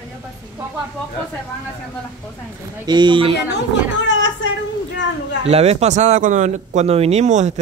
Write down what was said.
Poco a poco se van haciendo las cosas, entonces hay que Y en un futuro va a ser un gran lugar. La vez pasada cuando vinimos,